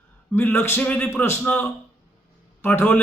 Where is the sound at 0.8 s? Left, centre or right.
Left.